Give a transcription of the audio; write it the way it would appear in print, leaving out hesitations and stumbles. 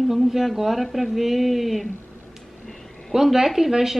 Vamos ver agora pra ver quando é que ele vai chegar.